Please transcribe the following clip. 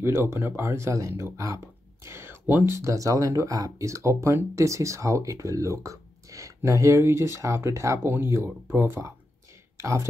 We'll open up our Zalando app. Once the Zalando app is open, this is how it will look. Now here you just have to tap on your profile. After